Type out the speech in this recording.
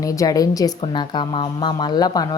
జడేం చేసుకున్నాక మా అమ్మ మళ్ళా పని.